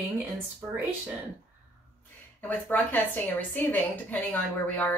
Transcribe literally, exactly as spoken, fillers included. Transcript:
Inspiration. And with broadcasting and receiving, depending on where we are.